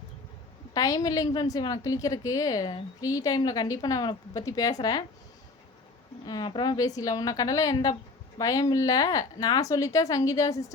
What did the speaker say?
Time இல்லைங்க friends இவனை கிழிக்கிறதுக்கு. Free டைமில் கண்டிப்பாக நான் இவனை பற்றி பேசுகிறேன். அப்புறமா பேசிக்கலாம். உன்னை கண்டால எந்த பயம் இல்லை. நான் சொல்லித்தான் சங்கீதா சிஸ்டர்.